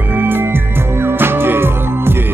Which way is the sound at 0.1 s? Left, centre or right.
Right.